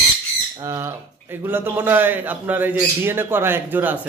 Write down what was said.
এগুলো তো মনে হয় আপনার এই যে ডিএনএ করা এক জোড়া আছে।